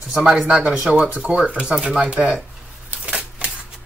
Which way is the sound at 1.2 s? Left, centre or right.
Right.